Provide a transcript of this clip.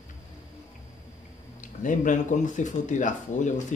Lembrando, quando você for tirar a folha, você